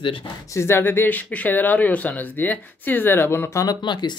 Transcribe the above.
Sizler de değişik bir şeyler arıyorsanız diye sizlere bunu tanıtmak istedim.